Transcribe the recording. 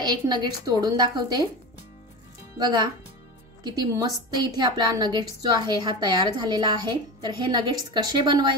एक नगेट्स तोडून दाखवते. बघा किती मस्त इथे आपला नगेट्स जो आहे हा तयार झालेला आहे. तर हे नगेट्स कसे बनवायचे?